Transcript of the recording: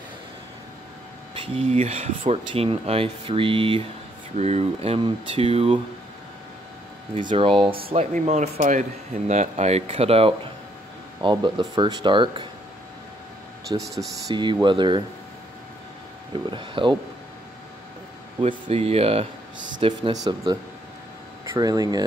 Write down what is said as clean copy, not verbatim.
P14I3 through M2. These are all slightly modified in that I cut out all but the first arc just to see whether it would help with the stiffness of the trailing edge.